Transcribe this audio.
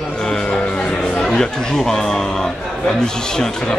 Où il y a toujours un musicien très